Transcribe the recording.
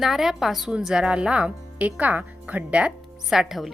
किनाऱ्यापासून जरा लांब एका खड्ड्यात साठवले.